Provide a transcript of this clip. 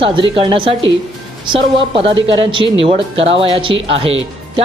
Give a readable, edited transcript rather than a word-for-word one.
साजरी करण्यासाठी सर्व पदाधिकाऱ्यांची निवड करावयाची आहे.